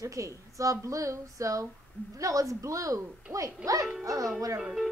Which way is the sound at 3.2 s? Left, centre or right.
Right.